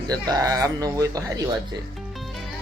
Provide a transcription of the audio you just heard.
કરતા આમનો હોય તો સારી વાત છે.